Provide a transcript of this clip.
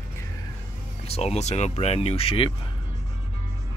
It's almost in a brand new shape.